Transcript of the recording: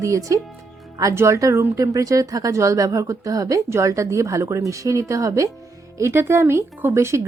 দিয়েছি। আর জলটা রুম টেম্পারেচারে থাকা জল ব্যবহার করতে হবে। জলটা দিয়ে ভালো করে মিশিয়ে নিতে হবে। এটাতে আমি খুব বেশি